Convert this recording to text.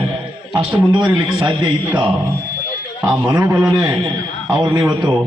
ಅಷ್ಟು ಮುಂದುವರಿಲಿಕ್ಕೆ ಸಾಧ್ಯ ಇತ್ತ? ಆ ಮನೋಬಲನೇ ಅವ್ರನ್ನ ಇವತ್ತು.